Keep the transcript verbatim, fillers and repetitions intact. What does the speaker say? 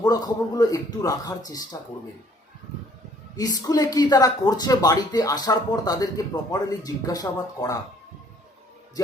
খবরাখবরগুলো একটু রাখার চেষ্টা করবেন। স্কুলে কি তারা করছে, বাড়িতে আসার পর তাদেরকে প্রপারলি জিজ্ঞাসাবাদ করা। যে।